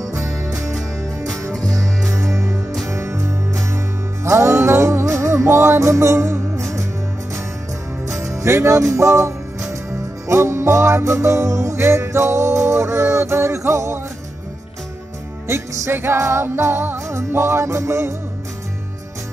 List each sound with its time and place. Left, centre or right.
0.0 s music: right
1.7 s music: centre
2.1 s music: right
8.2 s music: right
15.4 s music: right